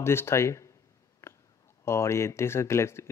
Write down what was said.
This था ये। और ये देख सकते।